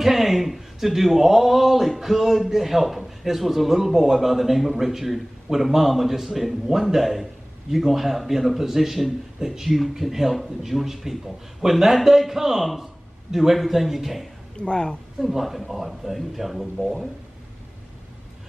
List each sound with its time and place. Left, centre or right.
0.0 s speech: centre
14.6 s a woman's voice: left
15.1 s speech: centre